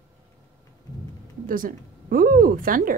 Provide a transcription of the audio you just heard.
Doesn't... Ooh, thunder.